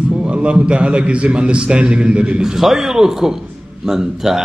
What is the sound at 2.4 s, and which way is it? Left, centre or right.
A man's voice, centre.